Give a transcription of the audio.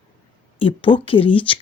І поки річка.